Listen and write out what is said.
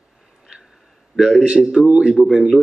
Dari situ Ibu Menlu